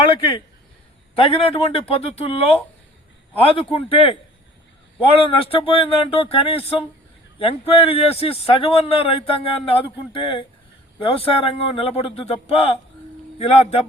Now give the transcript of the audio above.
వాళ్ళకి తగినటువంటి పద్ధతుల్లో ఆదుకుంటే వాళ్ళు నష్టపోయిన దాంట్లో కనీసం ఎంక్వైరీ చేసి సగమన్న రైతాంగాన్ని ఆదుకుంటే వ్యవసాయ రంగం నిలబడుద్ది తప్ప ఇలా దెబ్బ.